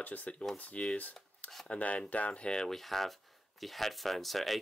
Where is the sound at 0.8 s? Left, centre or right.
Left.